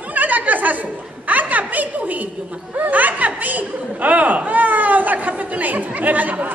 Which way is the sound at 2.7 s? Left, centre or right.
Right.